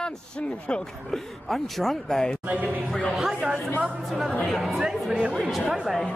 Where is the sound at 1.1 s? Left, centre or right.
Centre.